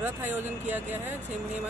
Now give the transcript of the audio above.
रथ आयोजन किया गया है। सेमही।